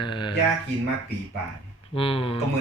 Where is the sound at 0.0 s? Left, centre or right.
Centre.